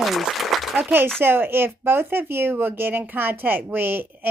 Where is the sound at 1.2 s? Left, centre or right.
Right.